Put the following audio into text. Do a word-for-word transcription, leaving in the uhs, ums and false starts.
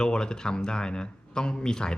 เราจะทำได้นะ ต้องมีสาย